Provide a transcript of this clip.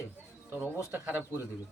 তোর অবস্থা খারাপ করে দেবে।